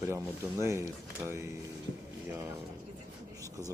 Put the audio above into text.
Прямо до неї, та й я сказав.